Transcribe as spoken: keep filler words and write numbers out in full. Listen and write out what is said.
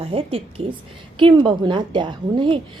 आहे तितकीच, किंबहुना त्याहूनही.